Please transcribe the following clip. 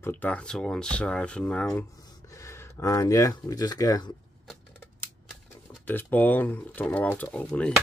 Put that to one side for now. And yeah, we just get this ball. Don't know how to open it.